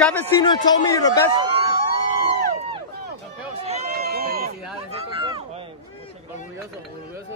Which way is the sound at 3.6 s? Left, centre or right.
Right.